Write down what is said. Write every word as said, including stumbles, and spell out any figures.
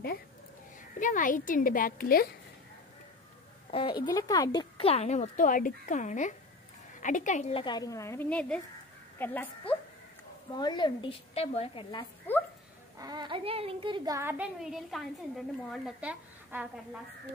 പിന്നെ വൈറ്റ് ഉണ്ട് ബാക്കിൽ. ഇതിലൊക്കെ അടുക്കാണ്, മൊത്തം അടുക്കാണ്, അടുക്കായിട്ടുള്ള കാര്യങ്ങളാണ്. പിന്നെ ഇത് കടലാസ് പൂ മുകളിലുണ്ട്, ഇഷ്ടം പോലെ കടലാസ് പൂ. അത് ഞാൻ നിങ്ങൾക്കൊരു ഗാർഡൻ വീഡിയോയിൽ കാണിച്ചു തന്നിട്ടുണ്ട് മുകളിലത്തെ കടലാസ് പൂ.